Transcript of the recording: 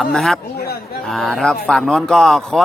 นะครับ ครับฝั่งโน้นก็โค้